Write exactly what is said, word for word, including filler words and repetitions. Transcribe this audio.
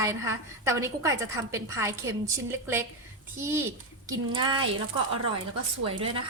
นะคะ แต่วันนี้กุ๊กไก่จะทำเป็นพายเค็มชิ้นเล็ก ๆ ที่กินง่ายแล้วก็อร่อยแล้วก็สวยด้วยนะคะ